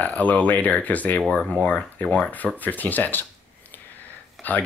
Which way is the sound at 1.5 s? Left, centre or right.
Left.